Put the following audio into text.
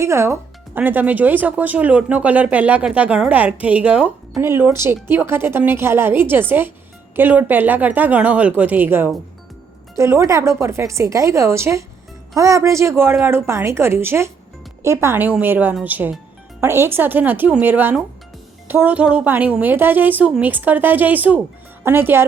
ગયો અને તમે જોઈ શકો છો, લોટનો કલર પહેલાં કરતાં ઘણો ડાર્ક થઈ ગયો અને લોટ શેકતી વખતે તમને ખ્યાલ આવી જ જશે કે લોટ પહેલાં કરતાં ઘણો હલકો થઈ ગયો. તો લોટ આપણો પરફેક્ટ શેકાઈ ગયો છે. હવે આપણે જે ગોળવાળું પાણી કર્યું છે એ પાણી ઉમેરવાનું છે, પણ એકસાથે નથી ઉમેરવાનું. થોડું થોડું પાણી ઉમેરતા જઈશું, મિક્સ કરતા જઈશું અને ત્યાર